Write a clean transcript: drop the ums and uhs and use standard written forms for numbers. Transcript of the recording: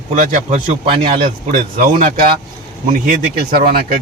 पुलाच्या फरशीवर पाणी आल्यास पुढे जाऊ नका, म्हणून हे देखील सर्वांना.